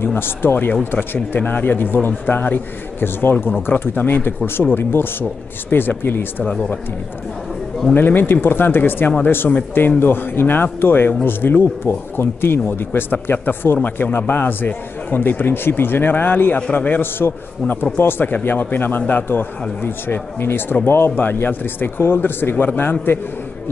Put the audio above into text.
Di una storia ultracentenaria di volontari che svolgono gratuitamente col solo rimborso di spese a piè lista la loro attività. Un elemento importante che stiamo adesso mettendo in atto è uno sviluppo continuo di questa piattaforma, che è una base con dei principi generali, attraverso una proposta che abbiamo appena mandato al vice ministro Bobba, agli altri stakeholders, riguardante